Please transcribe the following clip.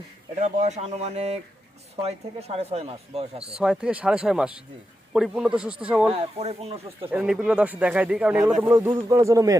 এটার বয়স আনুমানিক 6 থেকে 6.5 মাস বয়স আছে। 6 থেকে 6.5 মাস। জি। পরিপূর্ণ তো সুস্থ সবল? হ্যাঁ, পরিপূর্ণ সুস্থ। এর নিপিলগুলো দর্শক দেখাই দিই, কারণ এগুলো তো মূলত দুধ উৎপাদনের জন্য মেন।